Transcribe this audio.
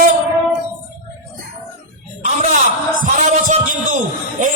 আমরা সারা বছর কিন্তু এই।